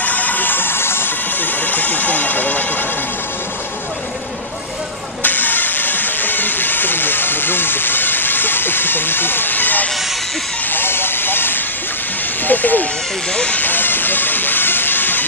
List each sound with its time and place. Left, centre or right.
0.0 s music: left
1.6 s a sound: left
5.2 s steam: left
10.7 s vehicle: left
12.4 s speech: left
13.6 s hiss: left